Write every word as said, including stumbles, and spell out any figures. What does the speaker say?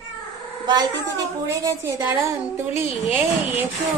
বালতি থেকে পড়ে গেছে, দাঁড়ান তুলি। এই এসো।